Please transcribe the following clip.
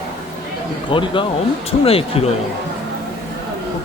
거리가 엄청나게 길어요.